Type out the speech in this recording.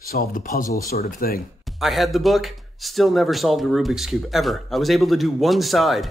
Solve the puzzle sort of thing. I had the book, still never solved a Rubik's Cube, ever. I was able to do one side.